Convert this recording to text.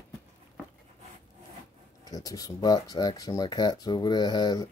Got to some box action. My cat's over there has it.